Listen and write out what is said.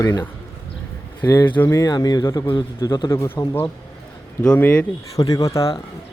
করি না। ফ্রেশ জমি আমি যতটুকু সম্ভব জমির সঠিকতা।